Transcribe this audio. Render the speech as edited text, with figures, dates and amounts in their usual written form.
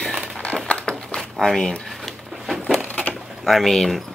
I mean,